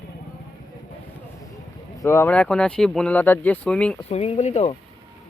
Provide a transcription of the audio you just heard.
তো আমরা এখন আছি বনলতার যে সুইমিং বলি তো।